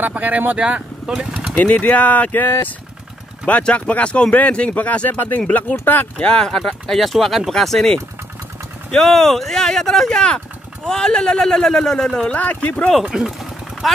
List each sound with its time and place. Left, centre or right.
0.0 s speech: right
1.0 s speech: centre
1.6 s speech: left
2.4 s speech: left
3.6 s speech: left
6.1 s speech: left
6.4 s speech: centre
12.3 s speech: left
13.1 s vehicle: centre